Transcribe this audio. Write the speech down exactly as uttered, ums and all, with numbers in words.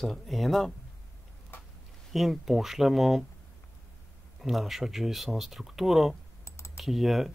ena in pošljemo našo JSON strukturo, ki je.